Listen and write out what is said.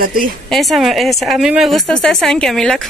La tuya. Esa, a mí me gusta, ustedes saben que a mí la